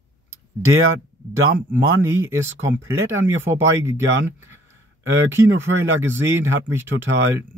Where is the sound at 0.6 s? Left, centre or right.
Right.